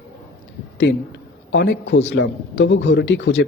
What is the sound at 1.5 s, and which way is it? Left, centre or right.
A man's voice, left.